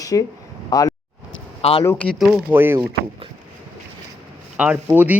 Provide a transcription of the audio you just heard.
আলোকিত হয়ে উঠুক। আর প্রদীপ।